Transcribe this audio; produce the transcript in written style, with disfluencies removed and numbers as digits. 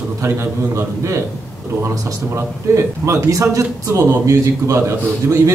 ちょっと足りない部分があるんで、ちょっとお話しさせてもらって、まあ、2、30坪のミュージックバーで、あと自分イベン